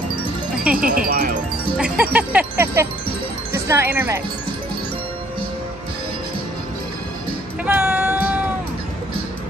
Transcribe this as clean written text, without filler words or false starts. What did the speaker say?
Wild. Just not intermixed. Come on!